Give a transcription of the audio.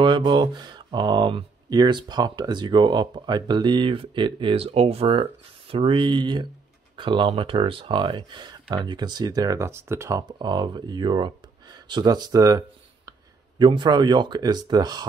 Enjoyable. Ears popped as you go up. I believe it is over 3 kilometers high, and you can see there that's the top of Europe. So that's the Jungfraujoch is the